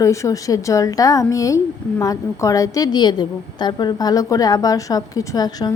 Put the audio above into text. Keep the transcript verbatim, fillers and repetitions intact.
ওই সর্ষের জলটা আমি এই কড়াইতে দিয়ে দেব। তারপরে ভালো করে আবার সব কিছু একসঙ্গে।